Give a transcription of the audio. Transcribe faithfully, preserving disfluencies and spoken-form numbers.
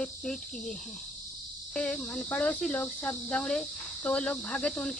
पीट किए हैं। मन पड़ोसी लोग सब दौड़े तो वो लोग भागे तो उनके।